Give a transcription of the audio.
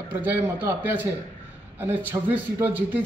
પ્રજાએ મતો આપ્યા છે અને 26 સીટો જીતી.